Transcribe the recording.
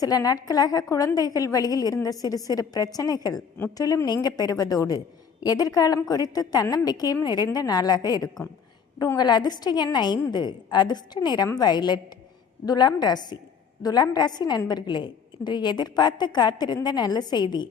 சில நாட்களாக குழந்தைகள் வழியில் இருந்த சிறு சிறு பிரச்சனைகள் முற்றிலும் நீங்க பெறுவதோடு எதிர்காலம் குறித்து தன்னம்பிக்கையும் நிறைந்த நாளாக இருக்கும். உங்கள் அதிர்ஷ்ட எண் 5, அதிர்ஷ்ட நிறம் வயலட். துலாம் ராசி. துலாம் ராசி நண்பர்களே, இன்று எதிர்பார்த்து காத்திருந்த நல்ல செய்தி.